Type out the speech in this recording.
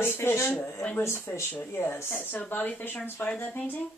Fischer. It was Fischer, yes. So Bobby Fischer inspired that painting?